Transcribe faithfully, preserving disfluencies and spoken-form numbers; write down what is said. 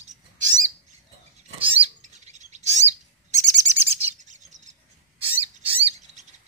(no speech)